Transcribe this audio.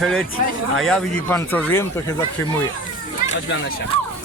Leci. A ja, widzi pan, co zjem, to się zatrzymuję. Chodź, Janesia.